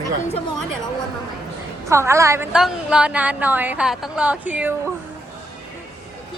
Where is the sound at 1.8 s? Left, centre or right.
Centre.